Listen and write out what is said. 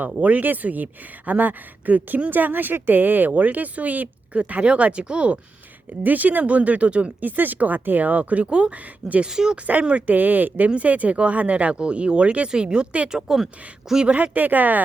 월계수잎. 아마 그 김장 하실 때 월계수잎 그 다려가지고 넣으시는 분들도 좀 있으실 것 같아요. 그리고 이제 수육 삶을 때 냄새 제거하느라고 이 월계수잎 요때 조금 구입을 할 때가